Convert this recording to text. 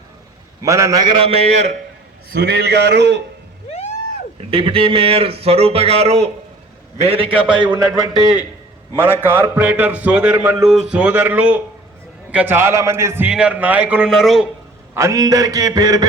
మన నగర మేయర్ సునీల్ గారు, డిప్యూటీ మేయర్ స్వరూప గారు, వేదికపై ఉన్నటువంటి మన కార్పొరేటర్ సోదరిమణులు, సోదరులు, ఇంకా చాలా మంది సీనియర్ నాయకులు ఉన్నారు. అందరికీ పేరు.